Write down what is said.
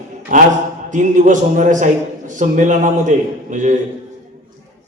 आज 3 दिवस होणाऱ्या साहित्य संमेलनामध्ये म्हणजे.